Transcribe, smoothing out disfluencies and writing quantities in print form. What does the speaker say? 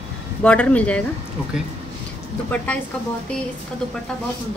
Border मिल जाएगा। Okay. दुपट्टा इसका दुपट्टा बहुत सुंदर।